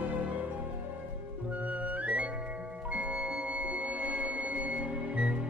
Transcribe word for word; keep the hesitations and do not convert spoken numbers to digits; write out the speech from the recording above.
(no speech)